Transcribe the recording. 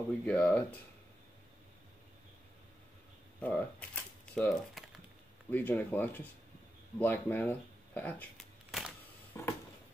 We got, alright, so Legion of Collectors, Black Mana patch.